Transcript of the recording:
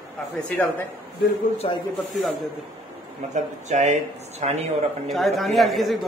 आप ऐसे ही डालते हैं? बिल्कुल, चाय की पत्ती डाल देते। मतलब चाय छानी और अपन ने चाय छानी हल्की सी।